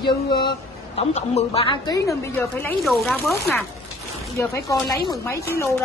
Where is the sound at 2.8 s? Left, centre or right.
Centre.